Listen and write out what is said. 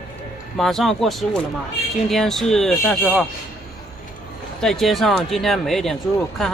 马上过15了嘛，今天是30号，在街上今天买一点猪肉，看。